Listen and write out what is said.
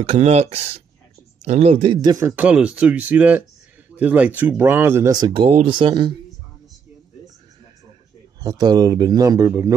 Canucks. And look, they different colors too. You see that? There's like two bronze and that's a gold or something. I thought it would have been numbered, but nope.